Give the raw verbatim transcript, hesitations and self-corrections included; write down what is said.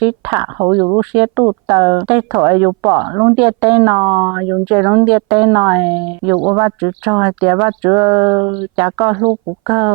Thả hậu dù lúc xe tu tờ tê thổi dù bỏ luôn địa tê nọ dùng chơi luôn địa tê nọ dù ba chữ cho tiệt ba chữ chả có lúc của cơ.